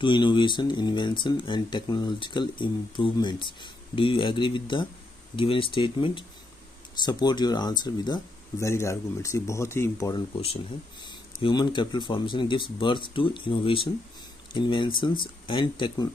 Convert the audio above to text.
To innovation, invention and technological improvements. Do you agree with the given statement? Support your answer with a valid arguments. ये बहुत ही important question है। Human capital formation gives birth to innovation, inventions and